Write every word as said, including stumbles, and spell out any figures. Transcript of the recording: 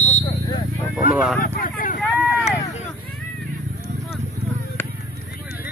Então vamos lá.